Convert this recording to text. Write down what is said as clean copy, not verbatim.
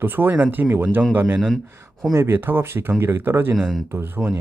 또 수원이라는 팀이 원정 가면은 홈에 비해 턱없이 경기력이 떨어지는 또 수원이.